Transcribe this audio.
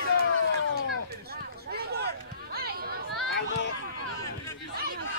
Calmo.